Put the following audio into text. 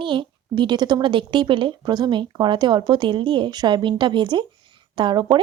নিয়ে ভিডিওতে তোমরা দেখতেই পেলে, প্রথমে কড়াতে অল্প তেল দিয়ে সয়াবিনটা ভেজে তার উপরে।